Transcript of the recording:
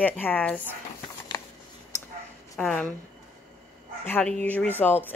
It has how to use your results.